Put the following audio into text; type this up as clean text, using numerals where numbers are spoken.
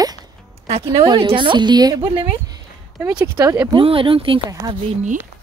Akina wewe Pole, Jano. Usilie. Ebu let me check it out. Ebu. No, I don't think I have any.